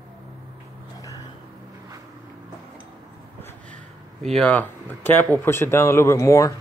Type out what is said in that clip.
The cap will push it down a little bit more.